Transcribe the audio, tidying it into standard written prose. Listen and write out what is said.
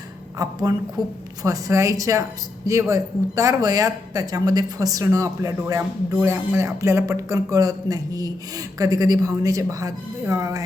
आपण खूप फसायच्या म्हणजे उतार वयात त्याच्यामध्ये फसणं आपल्या डोळ्यामध्ये आपल्याला पटकन कळत नाही. कधी कधी भावनेच्या.